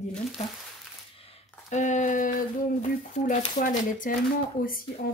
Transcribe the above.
Même pas. Donc du coup, la toile, elle est tellement aussi en